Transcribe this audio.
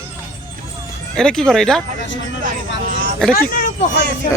এটা কি করে? এটা এটা কি?